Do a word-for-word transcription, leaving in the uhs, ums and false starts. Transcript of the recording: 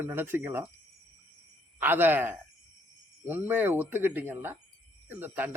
நினச்சிங்களோ அதை உண்மையை ஒத்துக்கிட்டீங்கன்னா இந்த தண்டனை.